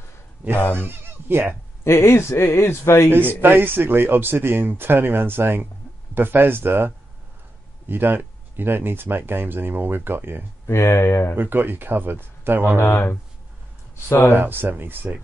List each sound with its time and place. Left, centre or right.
0.6 s speech: left
0.8 s speech: right
1.9 s speech: left
3.3 s speech: right
7.9 s speech: right
10.7 s speech: left
11.3 s speech: right
12.7 s speech: left
14.3 s speech: right